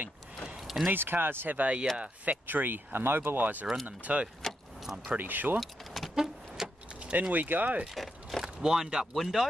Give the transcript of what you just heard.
And these cars have a factory immobiliser in them too, I'm pretty sure. In we go. Wind up window.